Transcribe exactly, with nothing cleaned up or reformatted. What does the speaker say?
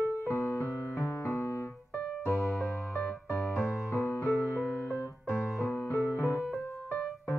(no speech)